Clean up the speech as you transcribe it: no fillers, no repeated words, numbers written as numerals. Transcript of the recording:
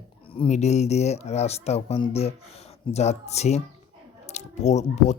Middle দিয়ে রাস্তা, ওখান দিয়ে যাচ্ছি।